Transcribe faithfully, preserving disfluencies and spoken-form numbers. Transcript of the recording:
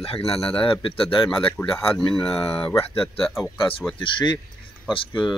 لحقنا هنا بالتدعيم على كل حال من وحدة أوقاس وتشي parce que.